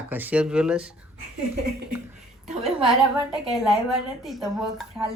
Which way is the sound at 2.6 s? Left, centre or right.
Centre.